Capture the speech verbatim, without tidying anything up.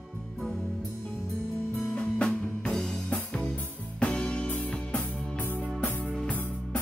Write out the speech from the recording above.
(no speech)